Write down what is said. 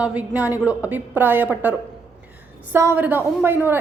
ವಿಜ್ಞಾನಿಗಳು ಅಭಿಪ್ರಾಯಪಟ್ಟರು. 1900.